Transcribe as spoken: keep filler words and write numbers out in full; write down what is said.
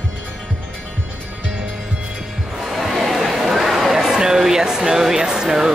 Yes, no, yes, no, yes, no.